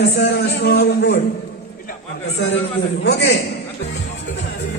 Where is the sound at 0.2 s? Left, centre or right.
Left.